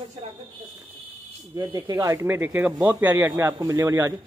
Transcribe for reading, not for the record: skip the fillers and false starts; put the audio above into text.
ये देखिएगा आइटमें देखिएगा, बहुत प्यारी आइटमें आपको मिलने वाली आज।